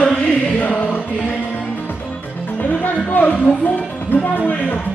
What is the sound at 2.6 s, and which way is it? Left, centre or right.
Music, left.